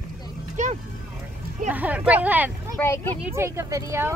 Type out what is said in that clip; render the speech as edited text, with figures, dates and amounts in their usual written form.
Jump. Braylon, Bray, can you take a video?